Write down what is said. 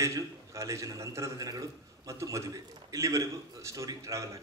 ಕಾಲೇಜಿನ ನಂತರದ ದಿನಗಳು ಮತ್ತು ಮದುವೆ, ಇಲ್ಲಿವರೆಗೂ ಸ್ಟೋರಿ ಟ್ರಾವೆಲ್ ಆಗ್ತದೆ.